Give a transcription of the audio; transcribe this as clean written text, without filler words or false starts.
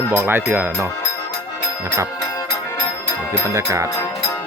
บอกหลายเทื่อแล้วเนาะ นะครับ นี่คือบรรยากาศ